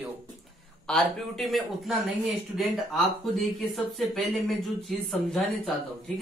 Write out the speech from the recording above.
हो। आरपीयूटी में उतना नहीं है स्टूडेंट। आपको देखिए सबसे पहले मैं जो चीज समझाने चाहता हूँ, ठीक।